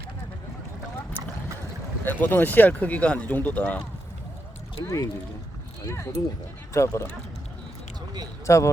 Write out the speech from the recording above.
네, 고등어 씨알 크기가 한 이 정도다. 전갱인데 이거. 아니 고등어가. 자, 봐라. 자, 봐라.